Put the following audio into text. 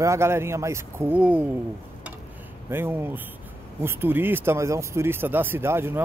Vem uma galerinha mais cool, vem uns turistas, mas é uns turistas da cidade, não é